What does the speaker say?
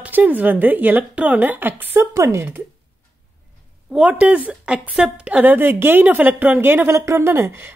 Substance வந்து எலக்ட்ரானை accept பண்ணிடுது. What is accept? அதாவது gain of electron, gain of electron தானே.